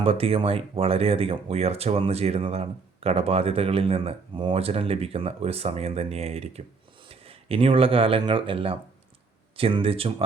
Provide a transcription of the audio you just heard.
സാമ്പത്തികമായി വളരെയധികം ഉയർച്ച വന്നു ചേരുന്നതാണ്. കടബാധ്യതകളിൽ നിന്ന് മോചനം ലഭിക്കുന്ന ഒരു സമയം തന്നെയായിരിക്കും. ഇനിയുള്ള കാലങ്ങൾ എല്ലാം ചിന്തിച്ചും.